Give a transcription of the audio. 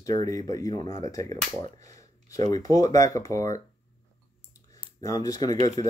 Dirty, but you don't know how to take it apart. So we pull it back apart. Now I'm just going to go through